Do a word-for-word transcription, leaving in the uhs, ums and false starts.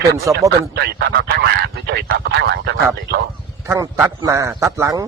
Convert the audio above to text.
เป็นศพบ่เป็น ใจตัดเอาทางหน้าหรือใจตัดเอาทางหลังจัง ครับ เลขเรา ทั้งตัดหน้าตัดหลัง